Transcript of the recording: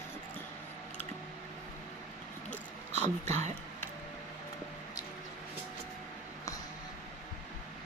คำสุดท้าย